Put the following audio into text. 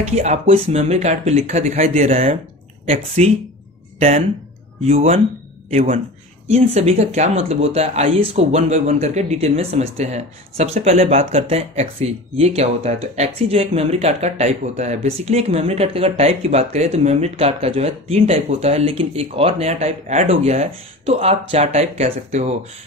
कि आपको इस मेमोरी कार्ड पे लिखा दिखाई दे रहा है XC 10 U1 A1। इन सभी का क्या मतलब होता है, आइए इसको one by one करके डिटेल में समझते हैं। सबसे पहले बात करते हैं XC, ये क्या होता है। तो XC जो एक मेमोरी कार्ड का टाइप होता है। बेसिकली एक मेमोरी कार्ड का अगर टाइप की बात करें तो मेमोरी कार्ड का जो है 3 टाइप होता है, लेकिन एक और नया टाइप ऐड हो गया है तो आप 4 टाइप कह सकते हो।